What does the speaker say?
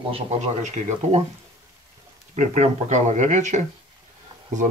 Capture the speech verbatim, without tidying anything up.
Наша поджарочка готова. Теперь прям пока она горячая,